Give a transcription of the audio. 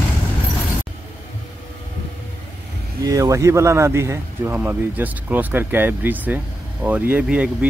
ये वही वाला नदी है जो हम अभी जस्ट क्रॉस करके आए ब्रिज से, और ये भी एक।